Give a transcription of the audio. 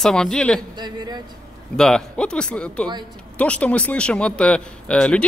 Самом деле, доверять. Да, вот то, что мы слышим от людей.